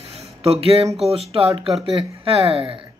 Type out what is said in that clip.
तो गेम को स्टार्ट करते हैं।